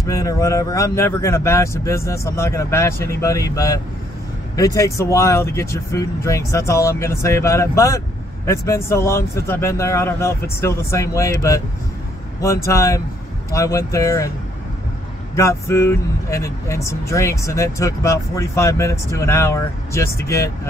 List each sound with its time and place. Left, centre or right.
0.0 s speech: centre
15.3 s speech: centre